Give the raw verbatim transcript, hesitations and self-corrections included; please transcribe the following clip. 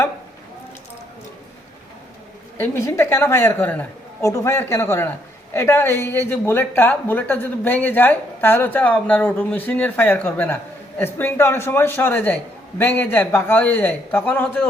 এই মেশিনটা কেন ফায়ার করে না, অটো ফায়ার কেন করে না? এটা এই এই যে বুলেটটা বুলেটটা যদি ভেঙে যায় তাহলে হচ্ছে আপনার অটো মেশিনের ফায়ার করবে না। স্প্রিংটা অনেক সময় সরে যায়, ভেঙে যায়, বাঁকা হয়ে যায়, তখন হচ্ছে।